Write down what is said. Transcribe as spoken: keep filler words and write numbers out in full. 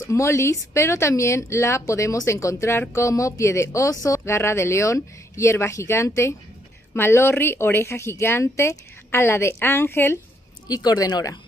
Molis, pero también la podemos encontrar como pie de oso, garra de león, hierba gigante, malorri, oreja gigante, ala de ángel y cordenora.